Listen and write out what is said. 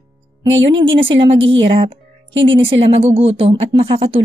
Ngayon hindi na sila maghihirap, hindi na sila magugutom at makakatulog.